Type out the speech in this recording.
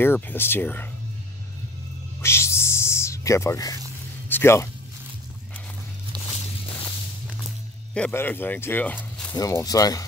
Deer pissed here. Okay, fuck. Let's go. Yeah, better thing too. You know what I'm saying?